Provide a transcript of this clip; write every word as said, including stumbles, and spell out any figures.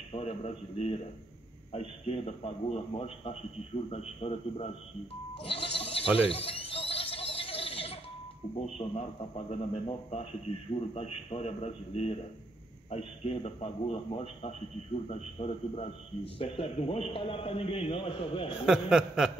História brasileira. A esquerda pagou as maiores taxas de juros da história do Brasil. Olha aí. O Bolsonaro está pagando a menor taxa de juros da história brasileira. A esquerda pagou as maiores taxas de juros da história do Brasil. Percebe? Não vão espalhar para ninguém não essa vergonha.